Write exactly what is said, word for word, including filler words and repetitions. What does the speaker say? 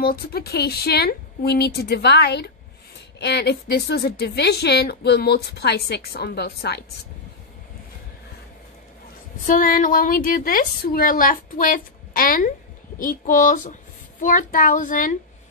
Multiplication, we need to divide. And if this was a division, we'll multiply six on both sides. So then when we do this, we're left with n equals four thousand.